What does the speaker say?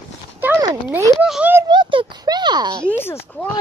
Down a neighborhood? What the crap? Jesus Christ.